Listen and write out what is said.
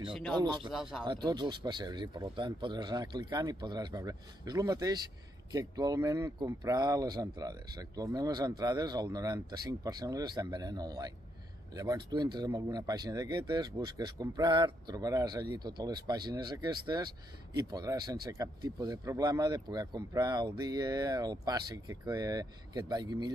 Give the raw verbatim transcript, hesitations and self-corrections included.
Sinó amb els dels altres. A tots els pessebres, i per tant podràs anar clicant i podràs veure. És el mateix que actualment comprar les entrades. Actualment les entrades, el noranta-cinc per cent les estem venent online. Llavors tu entres en alguna pàgina d'aquestes, busques comprar, trobaràs allí totes les pàgines aquestes i podràs sense cap tipus de problema de poder comprar el dia, el passe que, que, que et vagi millor.